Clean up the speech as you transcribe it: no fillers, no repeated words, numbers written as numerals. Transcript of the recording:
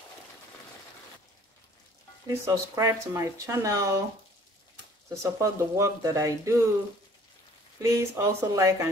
Please subscribe to my channel to support the work that I do. Please also like and